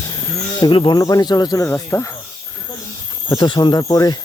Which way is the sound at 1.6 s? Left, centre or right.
Left.